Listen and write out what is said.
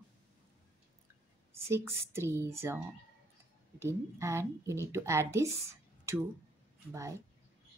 6 3 is 18, and you need to add this 2 by.